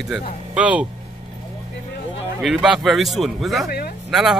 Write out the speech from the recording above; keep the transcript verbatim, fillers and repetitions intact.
Well, we'll be back very soon. What's that? Nana.